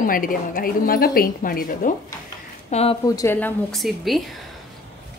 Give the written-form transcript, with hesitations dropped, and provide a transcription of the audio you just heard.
ಮಾಡಿದ್ಯಾ ಮಗ? ಇದು ಮಗ ಪೇಂಟ್ ಮಾಡಿರೋದು. ಪೂಜೆ ಎಲ್ಲ ಮುಗಿಸಿದ್ವಿ.